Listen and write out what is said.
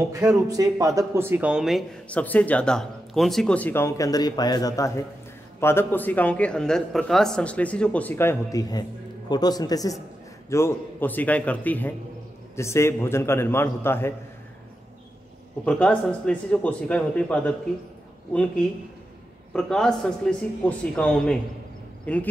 मुख्य रूप से पादप कोशिकाओं में सबसे ज़्यादा कौन सी कोशिकाओं के अंदर ये पाया जाता है? पादप कोशिकाओं के अंदर प्रकाश संश्लेषी जो कोशिकाएं होती हैं, फोटोसिंथेसिस जो कोशिकाएं करती हैं जिससे भोजन का निर्माण होता है, वो प्रकाश संश्लेषी जो कोशिकाएं होती हैं पादप की, उनकी प्रकाश संश्लेषी कोशिकाओं में इनकी।